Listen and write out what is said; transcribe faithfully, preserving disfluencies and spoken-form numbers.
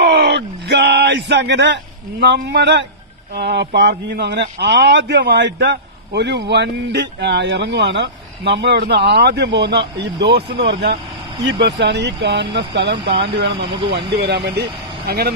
Guys, അങ്ങനെ നമ്മുടെ പാർക്കിങ്ങിൽ നിന്ന് അങ്ങനെ ആദ്യമായിട്ട് ഒരു വണ്ടി ആ, ഇറങ്ങുവാണ്. നമ്മളിവിടുന്ന് ആദ്യം പോകുന്ന ഈ ദോസ് എന്ന് പറഞ്ഞ ഈ ബസ്സാണ്. ഈ കാണുന്ന സ്ഥലം താണ്ടി വേണം നമുക്ക് വണ്ടി വരാൻ വേണ്ടി. അങ്ങനെ.